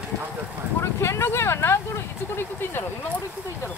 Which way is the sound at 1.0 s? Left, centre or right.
Left.